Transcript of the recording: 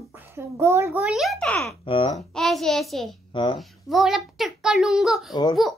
गोल गोल नहीं होता है? हाँ। ऐसे ऐसे। हाँ। वो वाला पटाखा लूंगा। और? वो।